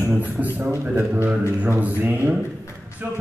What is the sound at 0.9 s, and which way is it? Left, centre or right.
A man's voice, right.